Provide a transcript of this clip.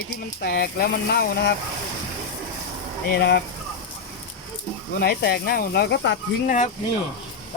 ที่มันแตกแล้วมันเน่านะครับ นี่นะครับ ตัวไหนแตกเน่าเราก็ตัดทิ้งนะครับ นี่